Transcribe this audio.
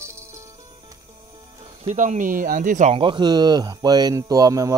ที่ต้องมีอันที่ 2 ก็คือเป็นตัว